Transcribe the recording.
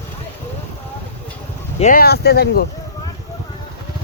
এ আসতে যান গো।